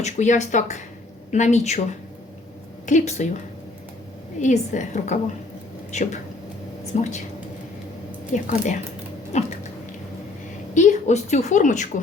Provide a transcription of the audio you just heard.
Я ось так намічу кліпсою із рукава, щоб знати, яка де. Отак. І ось цю формочку.